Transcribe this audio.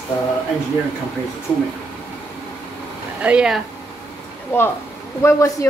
Engineering company is a toolmaker. Yeah. Well, what was your